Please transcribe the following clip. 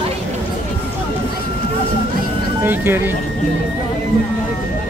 Hey, kitty.